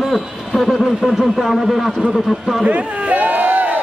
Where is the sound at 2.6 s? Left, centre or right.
Right.